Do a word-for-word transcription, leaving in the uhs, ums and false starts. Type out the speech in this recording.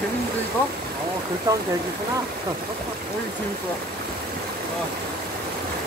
재밌는데 이거? 어, 그렇게 하면 되겠구나. 어, 이거 재밌어. 아.